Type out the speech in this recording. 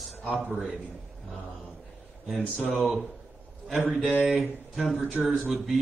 Operating. And so every day temperatures would be